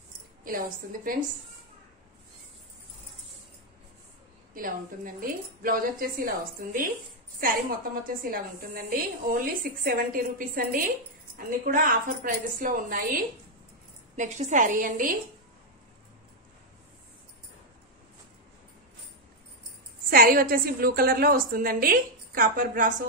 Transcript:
ఇలా వస్తుంది ఫ్రెండ్స్, ఇలా ఉంటుందండి. బ్లౌజ్ వచ్చేసి ఇలా వస్తుంది. శారీ మొత్తం వచ్చేసి ఇలా ఉంటుందండి. ఓన్లీ 670 రూపీస్ అండి. అన్ని కూడా ఆఫర్ ప్రైజెస్ లో ఉన్నాయి. నెక్స్ట్ శారీ అండి. శారీ వచ్చేసి బ్లూ కలర్ లో వస్తుందండి. Copper brasso.